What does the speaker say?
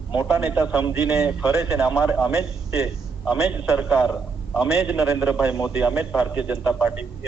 મોટા નેતા સમજીને ફરે છે ને અમે જ છે, અમે જ સરકાર, અમે જ નરેન્દ્રભાઈ મોદી, અમે જ ભારતીય જનતા પાર્ટી.